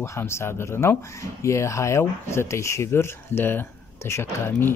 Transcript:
50 ብር ነው። የ20ው 9000 ብር ለተሸካሚ።